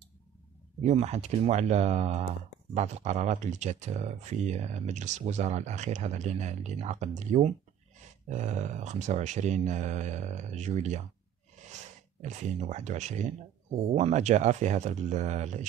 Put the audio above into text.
اليوم حنتكلموا على بعض القرارات اللي جات في مجلس الوزراء الأخير هذا اللي انعقد اليوم 25 جويليا 2021، وما جاء في هذا.